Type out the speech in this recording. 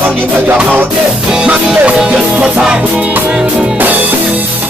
Money where your mouth there, man, get cut off.